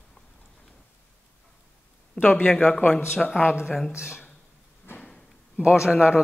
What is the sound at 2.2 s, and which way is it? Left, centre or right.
Speech, left.